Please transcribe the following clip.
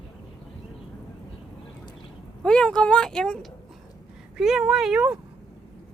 เฮ้ยยังก็ว่ายัง พี่ยังไหวอยู่